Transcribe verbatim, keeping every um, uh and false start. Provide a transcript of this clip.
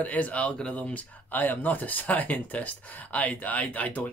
Is algorithms. I am not a scientist. I, I, I don't.